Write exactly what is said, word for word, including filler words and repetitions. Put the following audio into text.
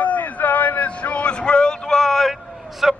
Designers shoes worldwide.